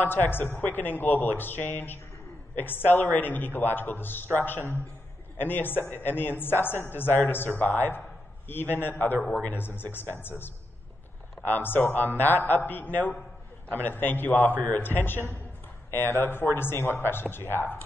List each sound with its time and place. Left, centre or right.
0.0 s a woman's voice: left
11.4 s a woman's voice: left